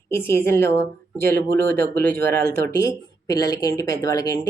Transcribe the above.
ఈ సీజన్లో జలుబులు, దగ్గులు, జ్వరాలతోటి పిల్లలకేంటి పెద్దవాళ్ళకేంటి.